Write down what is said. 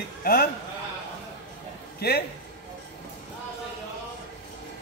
Hã? Quê?